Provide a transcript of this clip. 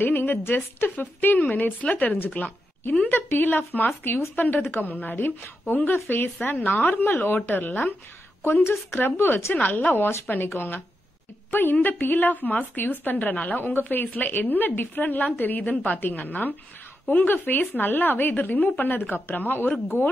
நீங்க ஜஸ்ட் 15 மினிட்ஸ்ல தெரிஞ்சுக்கலாம். இந்த peel off mask use பண்றதுக்கு முன்னாடி உங்க ஃபேஸ நார்மல் வாட்டர்ல கொஞ்சம் ஸ்க்ரப் வச்சு நல்லா வாஷ் பண்ணிக்கோங்க. இப்ப இந்த peel off mask use பண்றனால உங்க ஃபேஸ்ல என்ன டிஃபரெண்ட்லாம் தெரியுதுன்னு பாத்தீங்கன்னா, உங்க ஃபேஸ் நல்லாவே இது ரிமூவ் பண்ணதுக்கு அப்புறமா ஒரு கோல்ட்